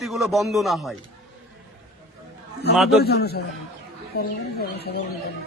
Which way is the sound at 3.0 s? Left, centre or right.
Left.